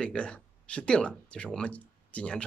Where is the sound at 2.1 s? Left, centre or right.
Left.